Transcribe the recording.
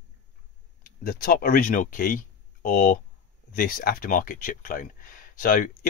The top original key or this aftermarket chip clone. So if